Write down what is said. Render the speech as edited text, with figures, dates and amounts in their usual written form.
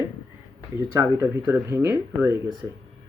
এই যে চাবিটা ভিতরে ভেঙে রয়ে গেছে।